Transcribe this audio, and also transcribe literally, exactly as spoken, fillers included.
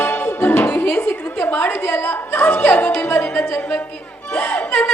ಇಂಥ ಒಂದು ಹೇಸಿ ಕೃತ್ಯ ಮಾಡಿದ್ಯಲ್ಲ, ನಾಚಿಕೆ ಆಗೋದಿಲ್ವಾ ನಿನ್ನ ಜನ್ಮಕ್ಕೆ? ನನ್ನ.